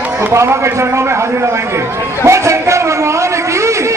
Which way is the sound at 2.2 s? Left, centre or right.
Right.